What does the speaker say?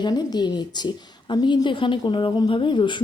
এখানে দিয়ে নিচ্ছি। আমি কিন্তু এখানে কোনো রকমভাবে রসুন।